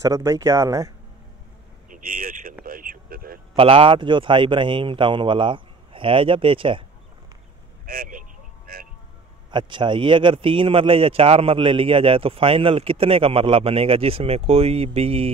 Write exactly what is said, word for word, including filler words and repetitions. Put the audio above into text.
शरद भाई, क्या हाल है? जी अरशद भाई, शुक्र है। प्लाट जो था इब्राहिम टाउन वाला है या बेचा है? है मेरे पास है। अच्छा, ये अगर तीन मरले या चार मरले लिया जाए तो फाइनल कितने का मरला बनेगा, जिसमें कोई भी?